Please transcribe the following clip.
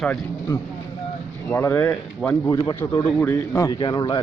ഷാജി വളരെ വൻ ഭൂരിപക്ഷത്തോടു കൂടി വിജയിക്കാനുള്ള.